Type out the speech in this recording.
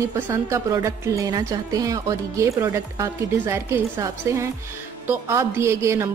पसंद का प्रोडक्ट लेना चाहते हैं और ये प्रोडक्ट आपकी डिज़ायर के हिसाब से हैं तो आप दिए गए नंबर।